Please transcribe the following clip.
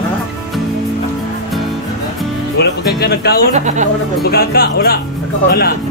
Wala pa kay ka nagkaon. Bagaka, wala. Wala.